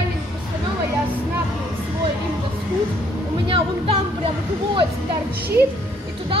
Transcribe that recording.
Постанова, я снапнул свой имдаскут. У меня вон там прям гвоздь торчит, и туда.